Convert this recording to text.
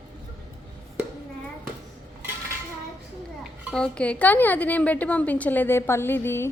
Okay, కానీ అది నేను పెట్టి పంపించలేదే పల్లిది.